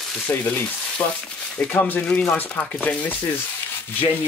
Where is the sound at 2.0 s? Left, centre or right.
Left.